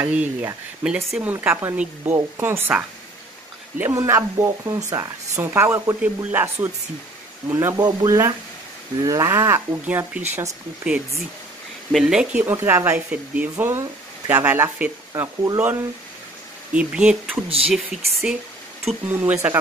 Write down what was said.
Malere a. Men lè se moun k ap annik ba w konsa. Lè moun ap ba w konsa, san w pa wè kote boul la soti, moun nan ba w boul la, la a ou gen anpil chans pou w pèdi. Men lè ke on travay fèt devan w, travay la fèt an kolòn, ebyen tout je fikse, tout moun wè sa k ap.